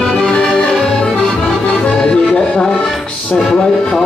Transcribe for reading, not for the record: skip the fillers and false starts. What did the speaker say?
When you get back, separate.